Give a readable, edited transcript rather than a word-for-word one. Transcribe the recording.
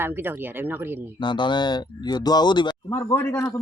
আমি কিতা করি আর, এমনি করি নি। না, তাহলে ইয়ে দোয়াও দিবা। তোমার ঘর এখানে।